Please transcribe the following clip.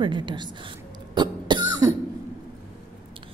Predators.